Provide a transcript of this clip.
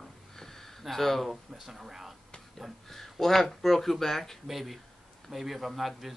Nah, So messing around. Yeah. We'll have Roku back. Maybe. Maybe if I'm not busy.